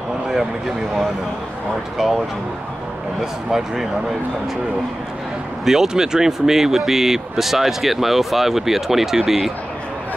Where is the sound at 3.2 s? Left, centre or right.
Centre.